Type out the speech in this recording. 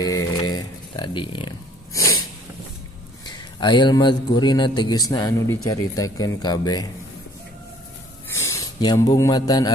Tadinya. Ayal mazkurina tegasna anu dicaritakeun kabeh. Nyambung matan.